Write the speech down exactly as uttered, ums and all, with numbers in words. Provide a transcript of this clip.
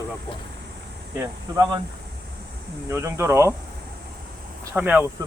갖고 예, 수박은 음, 요 정도로 참외하고 수박.